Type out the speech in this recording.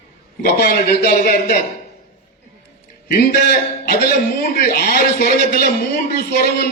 உங்க அப்பா டெல்டால தான் இருந்தார். இந்த அதுல 3 6 சுரங்கத்துல 3 சுரங்கம்.